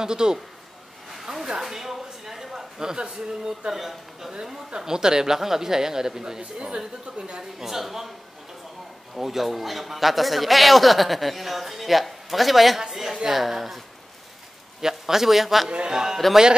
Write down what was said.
Tutup. Enggak. Muter sini muter. Sini muter. Muter ya, belakang nggak bisa ya, nggak ada pintunya. Ini udah ditutup, hindari. Bisa, cuman muter sono. Oh, jauh. Ke atas aja. Ya, makasih Pak ya. Ya, makasih. Ya, makasih Bu ya, Pak. Udah bayar kan?